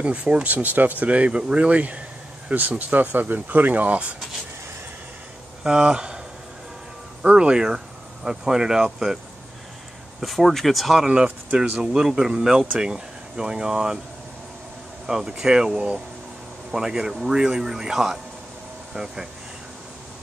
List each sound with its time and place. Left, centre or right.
0.0 s speech: right
5.6 s speech: centre
7.3 s speech: centre
10.2 s speech: centre
15.0 s speech: centre
18.9 s speech: centre